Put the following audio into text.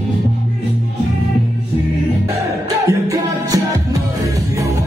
Я как Чак Норрис.